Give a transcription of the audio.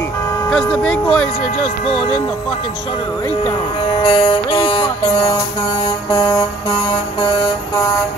Because the big boys are just pulling in the fucking shutter right down. Right fucking down.